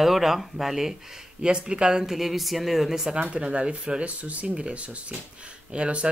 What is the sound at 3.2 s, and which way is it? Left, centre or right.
Speech, right.